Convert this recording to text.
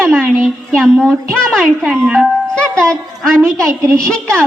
प्रमाणे या मोठ्या माणसांना सतत आम्ही काहीतरी शिकावं.